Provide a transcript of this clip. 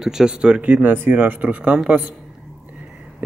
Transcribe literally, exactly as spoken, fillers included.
Čia sutvarkyt, nes yra aštrus kampas.